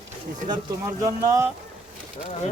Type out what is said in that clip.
এটা তোমার জন্য।